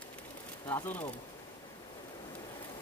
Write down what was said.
Asa na om?